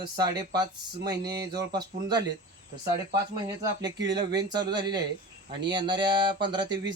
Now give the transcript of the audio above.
5.5 महिने जवळपास पूर्ण झालेत. तर 5.5 महिन्याचा आपल्या केळीला वेन चालू झालेली आहे आणि येणाऱ्या 15 ते 20.